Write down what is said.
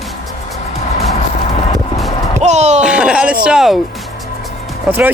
O! Ale strzał! No trochę.